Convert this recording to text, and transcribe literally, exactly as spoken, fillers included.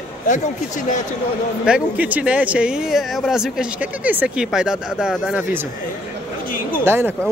Pega um kitnet no, no, no Pega um kitnet aí, é o Brasil que a gente quer. O que é esse aqui, pai, da, da, da Dynavision? É o Dingo. Dyna, é um